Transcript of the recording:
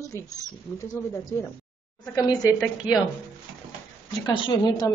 Vídeos, muitas novidades virão. Essa camiseta aqui, ó, de cachorrinho também.